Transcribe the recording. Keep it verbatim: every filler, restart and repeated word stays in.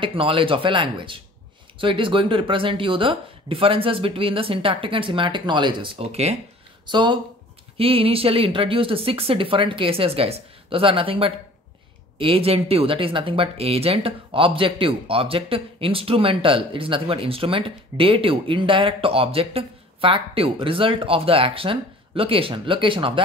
Knowledge of a language. So it is going to represent you the differences between the syntactic and semantic knowledges. Okay. So he initially introduced six different cases, guys. Those are nothing but agentive, that is nothing but agent, objective, object, instrumental, it is nothing but instrument, dative, indirect object, factive, result of the action, location, location of the